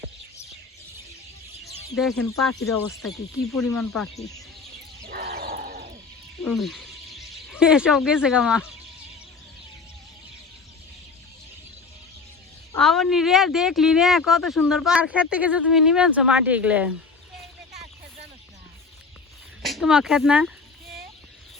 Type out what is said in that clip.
দেখেন পাখির অবস্থা কি, কি পরিমাণ পাখি। এসব গেছে গামা। আবার রে দেখলি রে কত সুন্দর পার খেতে গেছে, তুমি নিবেন মাটি এগুলো তোমার খেত না?